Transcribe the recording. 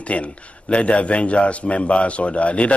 Let the Avengers members or the leadership.